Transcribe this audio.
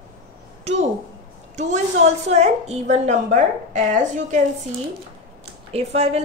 2. 2 is also an even number. As you can see, if I will